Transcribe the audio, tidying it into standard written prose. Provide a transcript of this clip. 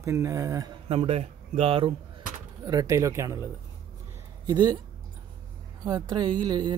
പിന്നെ നമ്മുടെ ഗാറും റെട്ടയിലൊക്കെയാണുള്ളത്. ഇത് എത്ര?